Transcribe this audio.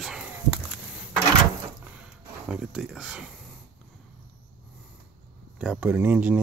Look at this. Got to put an engine